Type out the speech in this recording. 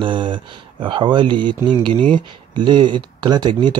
حوالي 2 جنيه ل 3 جنيه.